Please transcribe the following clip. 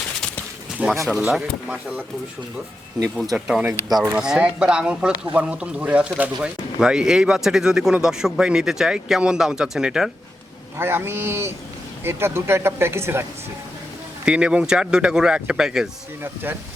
মাশাআল্লাহ। মাশাআল্লাহ, খুবই সুন্দর। নিপুল চারটা অনেক দারুণ আছে। একবার আঙুল ফলে থুবার মতন ধরে আছে দাদু ভাই। ভাই, এই বাচ্চাটি যদি কোনো দর্শক ভাই নিতে চায়, কেমন দাম চাচ্ছেন এটার? ভাই, আমি এটা দুটো একটা প্যাকেজে রাখছি। 3 এবং 4 দুইটা গরু একটা প্যাকেজ। 3 আর 4।